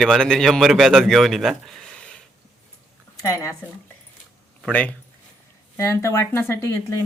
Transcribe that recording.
म्हणून त्यांनी 100 रुपयाचाच घेऊन इला. काय नाही, असं नाही. पुढे. त्यानंतर वाटणासाठी घेतलंय.